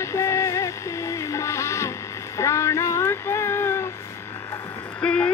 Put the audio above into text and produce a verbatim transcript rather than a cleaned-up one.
देखी महाराणा को।